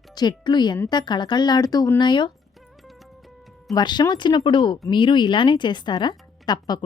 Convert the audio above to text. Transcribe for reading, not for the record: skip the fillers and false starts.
చెట్లు ఎంత కళకళ్లాడుతూ ఉన్నాయో. వర్షం వచ్చినప్పుడు మీరు ఇలానే చేస్తారా? తప్పకుండా.